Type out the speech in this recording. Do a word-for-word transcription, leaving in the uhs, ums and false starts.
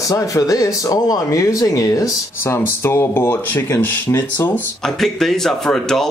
So for this, all I'm using is some store-bought chicken schnitzels. I picked these up for a dollar.